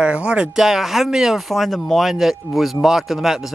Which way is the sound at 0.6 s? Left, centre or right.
Centre.